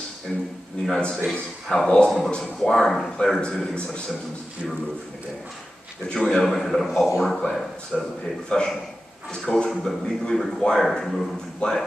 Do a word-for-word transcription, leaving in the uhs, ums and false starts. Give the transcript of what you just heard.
In the United States have laws in the books requiring that a player exhibiting such symptoms be removed from the game. If Julian Edelman had been a Pop Warner player instead of a paid professional, his coach would have been legally required to remove him from play.